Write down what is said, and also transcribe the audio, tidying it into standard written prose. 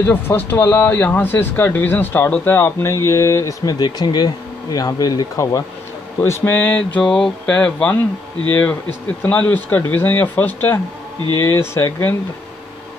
जो फर्स्ट वाला यहाँ से इसका डिवीज़न स्टार्ट होता है, आपने ये इसमें देखेंगे यहाँ पे लिखा हुआ है, तो इसमें जो वन ये इतना जो इसका डिवीज़न ये फर्स्ट है, ये सेकंड।